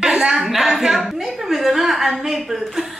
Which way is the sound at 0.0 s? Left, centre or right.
Centre.